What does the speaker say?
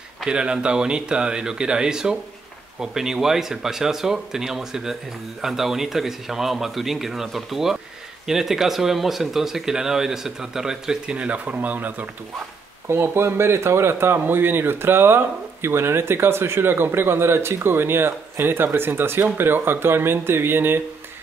Que era el antagonista de lo que era eso, o Pennywise, el payaso. Teníamos el antagonista que se llamaba Maturín, que era una tortuga. Y en este caso vemos entonces que la nave de los extraterrestres tiene la forma de una tortuga. Como pueden ver, esta obra está muy bien ilustrada. Y bueno, en este caso yo la compré cuando era chico, venía en esta presentación, pero actualmente viene